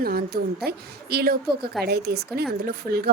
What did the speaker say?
నానుతూ ఉంటాయి. ఈలోపు ఒక కడాయి తీసుకొని అందులో ఫుల్గా